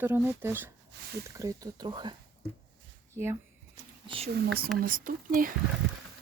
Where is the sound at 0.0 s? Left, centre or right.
Centre.